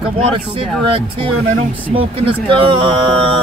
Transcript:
I want a cigarette too, and I don't smoke in this car.